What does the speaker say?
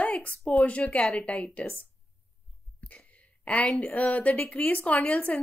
exposure keratitis. And the decreased corneal